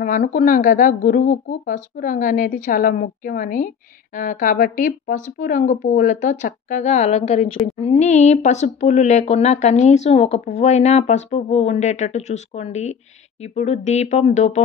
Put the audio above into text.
మనం అనుకున్నాం కదా గురువుకు పసుపు రంగు అనేది చాలా ముఖ్యమని, కాబట్టి పసుపు రంగు పువ్వులతో చక్కగా అలంకరించు. అన్నీ పసుపు పూలు లేకున్నా కనీసం ఒక పువ్వు అయినా పసుపు పువ్వు ఉండేటట్టు చూసుకోండి. ఇప్పుడు దీపం ధూపం.